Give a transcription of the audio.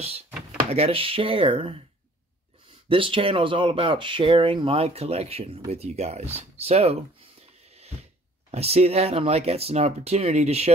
I got to share. This channel is all about sharing my collection with you guys. So I see that, and I'm like, that's an opportunity to show.